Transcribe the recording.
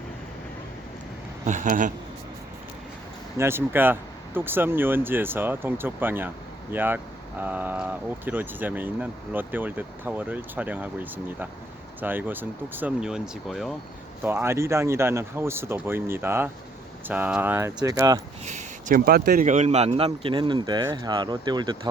안녕하십니까. 뚝섬 유원지에서 동쪽 방향 약 5km 지점에 있는 롯데월드 타워를 촬영하고 있습니다. 자, 이곳은 뚝섬 유원지고요. 또 아리랑이라는 하우스도 보입니다. 자, 제가 지금 배터리가 얼마 안 남긴 했는데 롯데월드 타워.